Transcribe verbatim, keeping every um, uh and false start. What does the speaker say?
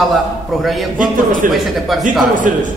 Віктор Програє конкурс і Васильович, пише тепер скарги. Віктор Васильович.